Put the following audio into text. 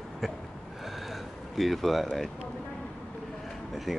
Beautiful, aren't they? I think.